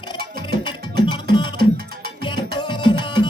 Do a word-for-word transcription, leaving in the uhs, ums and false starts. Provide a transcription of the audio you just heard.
(no speech)